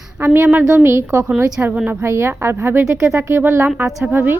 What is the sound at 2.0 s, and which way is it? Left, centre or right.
A woman's voice, right.